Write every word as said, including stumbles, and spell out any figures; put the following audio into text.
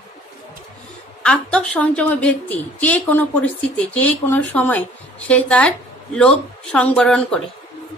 আত্মসংযম ব্যক্তি যে কোনো পরিস্থিতিতে, যে কোনো সময় সে তার লোভ সংবরণ করে।